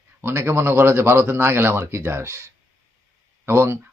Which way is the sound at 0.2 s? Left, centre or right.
Right.